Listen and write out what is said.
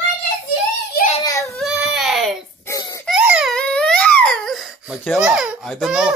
Why does he get it first? Michaela, I don't know.